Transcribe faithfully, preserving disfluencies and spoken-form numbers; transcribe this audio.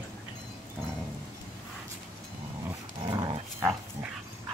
(no speech)